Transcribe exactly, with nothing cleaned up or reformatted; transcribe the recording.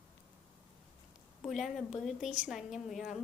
Buğlem ve bağırdığı için annem uyandı.